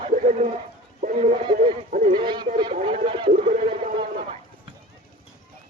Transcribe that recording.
15 आणि हे अंतर काढणाऱ्या.